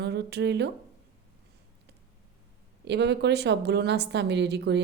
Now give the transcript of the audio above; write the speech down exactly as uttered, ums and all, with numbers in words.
অনুরোধ রইল। এভাবে করে সবগুলো নাস্তা আমি রেডি করে।